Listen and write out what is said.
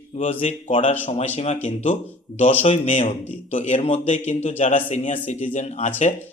Deposit করার সময়সীমা কিন্তু 10ই মে অবধি। তো এর মধ্যেই কিন্তু যারা সিনিয়র সিটিজেন আছে,